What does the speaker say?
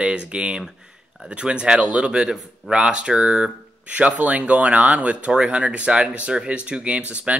Game. The Twins had a little bit of roster shuffling going on with Torii Hunter deciding to serve his 2-game suspension.